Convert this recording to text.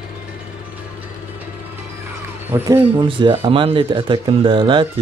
Oke, mulus ya, aman, tidak ada kendala di